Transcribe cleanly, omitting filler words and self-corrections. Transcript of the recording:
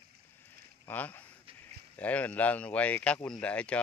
Đó. Để mình lên quay các huynh đệ cho.